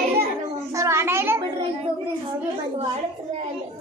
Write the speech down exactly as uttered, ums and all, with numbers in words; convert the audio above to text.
वाढायला.